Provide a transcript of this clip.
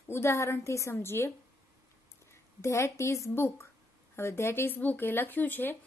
ઉદાહરણથી સમજીએ. That is book. હવે that is book એ લખ્યું છે.